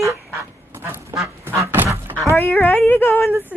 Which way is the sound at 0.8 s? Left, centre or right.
Right.